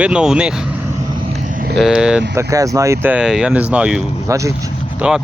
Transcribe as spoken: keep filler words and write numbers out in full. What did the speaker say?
Видно, в них е, таке, знаєте, я не знаю, значить, втрат.